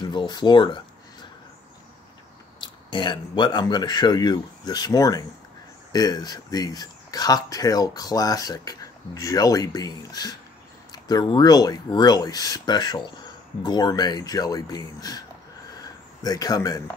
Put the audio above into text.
Florida. And what I'm going to show you this morning is these Cocktail Classic jelly beans. They're really, really special gourmet jelly beans. They come in